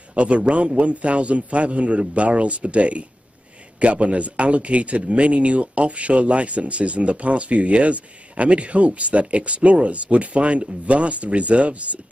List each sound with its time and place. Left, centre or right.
0.1 s speech: right